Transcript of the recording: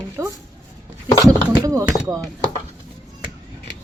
పిసుక్కుంటూ పోసుకోవాలి.